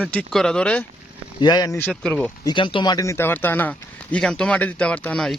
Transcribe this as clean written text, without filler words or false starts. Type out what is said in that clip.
ঠিক করা ধরে ইয়া নিষেধ করবো, ইখান তো মাটি নিতে পারতা না, ইখান তো মাটি দিতে পারতা না।